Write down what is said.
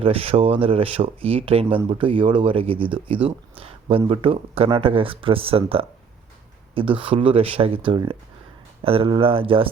Rush ಅಂದರೆ rush. ಈ train ಬಂದ್ಬಿಟ್ಟು 7:30ಗೆ ಇದ್ದಿದ್ದು. ಇದು ಬಂದ್ಬಿಟ್ಟು ಕರ್ನಾಟಕ ಎಕ್ಸ್ಪ್ರೆಸ್ ಅಂತ. ಇದು ಫುಲ್ಲು ರಶ್ ಆಗಿತ್ತು. ಅದರಲ್ಲೆಲ್ಲ ಜಾಸ್ತಿ.